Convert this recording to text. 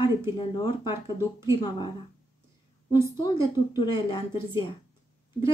Aripile lor parcă duc primăvara. Un stol de turturele a întârziat.